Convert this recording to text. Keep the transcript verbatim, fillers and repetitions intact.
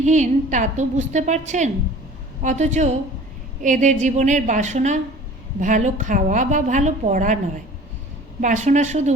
হীন তা তো বুঝতে পারছেন। অথচ এদের জীবনের বাসনা ভালো খাওয়া বা ভালো পড়া নয়, বাসনা শুধু।